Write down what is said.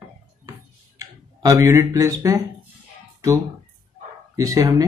अब unit place पे 2, इसे हमने।